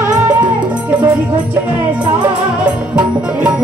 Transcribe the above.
किशोरी कुछ ऐसा।